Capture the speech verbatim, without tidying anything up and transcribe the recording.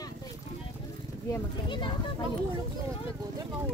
Sige, maganda kayo.